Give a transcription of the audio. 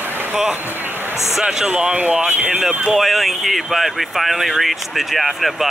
Oh, such a long walk in the boiling heat, but we finally reached the Jaffna